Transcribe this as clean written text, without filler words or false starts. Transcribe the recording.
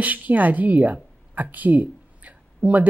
Mesquinharia aqui, uma